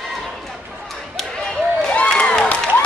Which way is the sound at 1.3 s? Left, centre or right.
Centre.